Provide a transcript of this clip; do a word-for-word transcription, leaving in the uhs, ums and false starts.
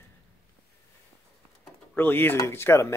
Really easy. You've just got a